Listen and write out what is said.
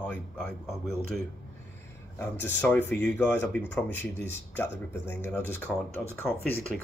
I will do. I'm just sorry for you guys. I've been promising you this Jack the Ripper thing, and I just can't physically.